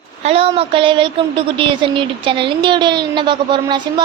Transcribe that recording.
Hello மக்களே, welcome to குட்டி YouTube channel. இந்த வீடியோவில் என்ன பார்க்க போகிறோம்னா, சிம்பா.